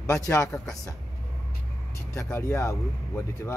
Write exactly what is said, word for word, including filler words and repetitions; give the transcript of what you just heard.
Bakyakakasa nti ttaka lyabwe wadde.